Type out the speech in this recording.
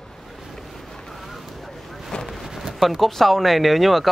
Phần cốp sau này nếu như mà các